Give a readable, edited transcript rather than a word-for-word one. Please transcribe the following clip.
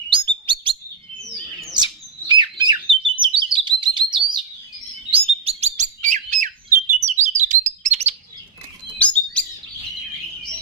(no speech)